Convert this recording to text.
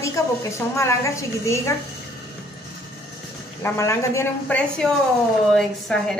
Porque son malangas chiquiticas. La malanga tiene un precio exagerado.